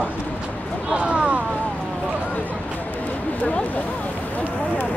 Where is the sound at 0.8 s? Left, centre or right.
Right.